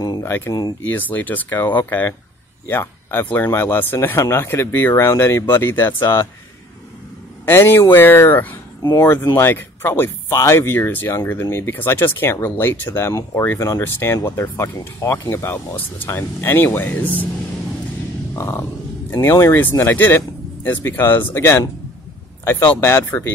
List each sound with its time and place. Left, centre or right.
0.2 s a sound: left
0.5 s speech: left
0.8 s speech: left
7.4 s speech: left
18.3 s a sound: left
20.0 s speech: left